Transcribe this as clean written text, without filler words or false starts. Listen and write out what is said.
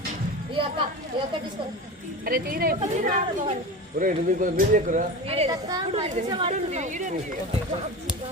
అరే తీరా. ఒరేయ్, నువ్వు కొంచెం మీద ఎక్కురా. మంచిగా.